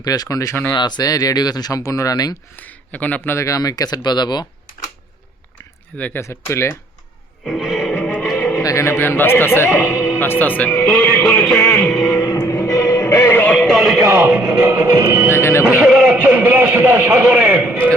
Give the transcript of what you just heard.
Fresh condition আছে, radio গেছেন সম্পূর্ণ রানিং। এখন আপনাদেরকে আমি ক্যাসেট বাজাবো। এই যে ক্যাসেট পেলে এখানে বিয়ান বাজতাছে বাজতাছে। তৈরি করেছেন এই অট্টালিকা। এখানে ভেসে বেড়াচ্ছেন বিলাসিতার সাগরে।